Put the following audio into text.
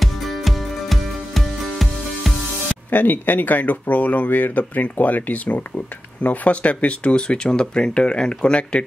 Any kind of problem where the print quality is not good. Now first step is to switch on the printer and connect it.